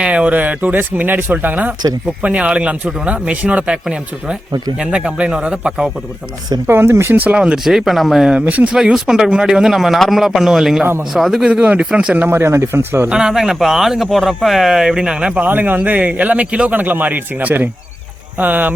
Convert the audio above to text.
ஒரு 2 டேஸ்க்கு முன்னாடி சொல்லிட்டாங்கன்னா புக் பண்ணி ஆளுங்களை அனுப்பிச்சு விட்டுருவேன்னா மெஷினோட பேக் பண்ணி அனுப்பிச்சு விட்டுருவேன். எந்த கம்ப்ளைண்ட் வராத பக்காவா போட்டு கொடுத்துடலாம். சரி, இப்போ வந்து மிஷின்ஸ் எல்லாம் வந்துருச்சு. இப்போ நம்ம மிஷின்ஸ் எல்லாம் யூஸ் பண்றதுக்கு முன்னாடி வந்து நம்ம நார்மலா பண்ணுவோம் இல்லைங்களா? ஸோ அதுக்கு இதுக்கும் டிஃபரன்ஸ் என்ன மாதிரியான டிஃபரன்ஸ்லாம் வருது? ஆனா அதாங்க, இப்போ ஆளுங்க போடுறப்ப எப்படின்னாங்கன்னா, இப்போ ஆளுங்க வந்து எல்லாமே கிலோ கணக்குல மாறிடுச்சுங்கண்ணா.